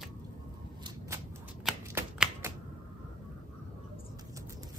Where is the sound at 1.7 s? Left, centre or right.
Centre.